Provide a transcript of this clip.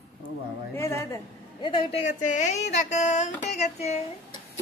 ও বাবা, এই এটা উঠে গেছে, এই দেখো উঠে গেছে।